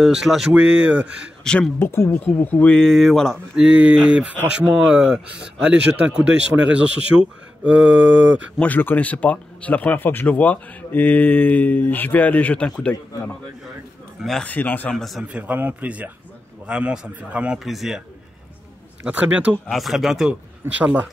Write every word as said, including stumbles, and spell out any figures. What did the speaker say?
Se la jouer. Euh, j'aime beaucoup, beaucoup, beaucoup. Et voilà. Et franchement, euh, allez jeter un coup d'œil sur les réseaux sociaux. Euh, moi, je le connaissais pas. C'est la première fois que je le vois. Et je vais aller jeter un coup d'œil. Voilà. Merci l'ensemble, ça me fait vraiment plaisir. Vraiment, ça me fait vraiment plaisir. À très bientôt. À très bientôt. إن شاء الله.